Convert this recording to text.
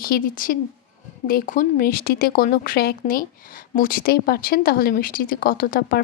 দেখিয়ে দিচ্ছি। দেখুন, মিষ্টিতে কোনো ক্র্যাক নেই, বুঝতেই পারছেন তাহলে মিষ্টিতে কতটা।